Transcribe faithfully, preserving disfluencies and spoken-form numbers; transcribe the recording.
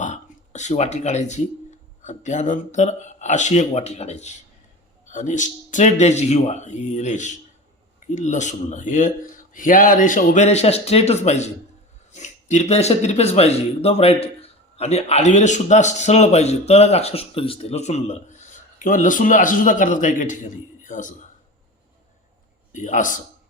अशी वाटी काढायची आणि त्यानंतर अशी एक वाटी काढायची आणि स्ट्रेट द्यायची ही वा ही रेष की लसूणला. हे ह्या रेषा, उभ्या रेषा स्ट्रेटच पाहिजे, तिरप्या रेषा तिरपेच पाहिजे, एकदम राईट. आणि आडवी रेषसुद्धा सरळ पाहिजे, तरच अक्षर सुद्धा दिसते लसूणला. किंवा लसूणला असे सुद्धा करतात काही काही ठिकाणी, असं हे असं.